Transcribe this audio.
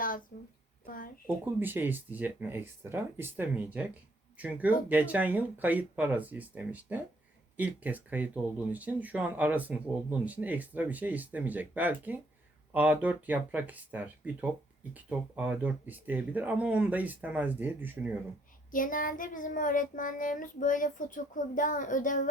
Lazım. Var. Okul bir şey isteyecek mi ekstra? İstemeyecek. Çünkü geçen yıl kayıt parası istemişti. İlk kez kayıt olduğun için, şu an ara sınıf olduğun için ekstra bir şey istemeyecek. Belki A4 yaprak ister. Bir top, iki top A4 isteyebilir ama onu da istemez diye düşünüyorum. Genelde bizim öğretmenlerimiz böyle fotokopiden ödev.